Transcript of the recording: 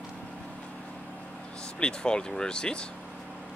Split folding rear seat.